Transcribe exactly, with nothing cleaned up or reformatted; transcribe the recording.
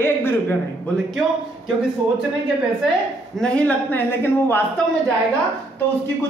एक भी रुपया नहीं। बोले क्यों? क्योंकि सोचने के पैसे नहीं लगते हैं, लेकिन वो वास्तव में जाएगा तो उसकी कुछ।